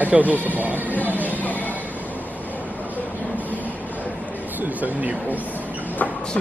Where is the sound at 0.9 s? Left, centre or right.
Left.